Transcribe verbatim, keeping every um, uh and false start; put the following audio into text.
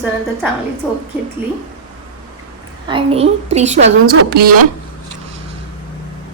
त्यानंतर चांगली झोप घेतली आणि प्रिशू अजून झोपली आहे.